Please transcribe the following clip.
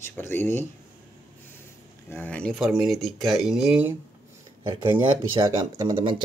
Seperti ini. Nah, ini Formini 3 ini harganya bisa teman-teman cek.